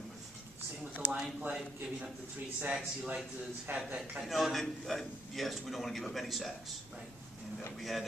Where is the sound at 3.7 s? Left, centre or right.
Right.